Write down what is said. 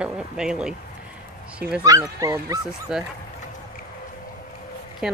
Bailey. She was in the pool. This is the kennel.